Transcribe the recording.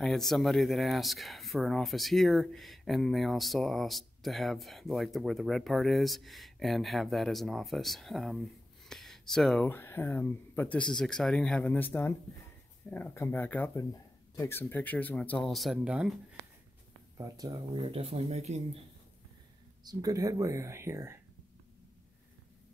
I had somebody that asked for an office here, and they also asked to have like where the red part is and have that as an office. But this is exciting having this done. I'll come back up and take some pictures when it's all said and done. But we are definitely making some good headway here.